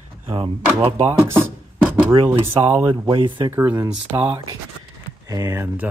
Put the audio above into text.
Glove box, really solid, way thicker than stock. And